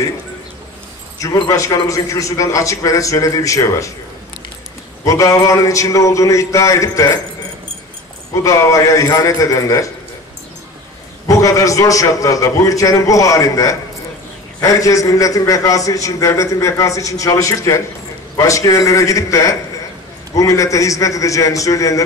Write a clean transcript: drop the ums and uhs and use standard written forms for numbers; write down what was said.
Cumhurbaşkanımızın kürsüden açık ve net söylediği bir şey var. Bu davanın içinde olduğunu iddia edip de bu davaya ihanet edenler, bu kadar zor şartlarda, bu ülkenin bu halinde herkes milletin bekası için, devletin bekası için çalışırken başka yerlere gidip de bu millete hizmet edeceğini söyleyenler.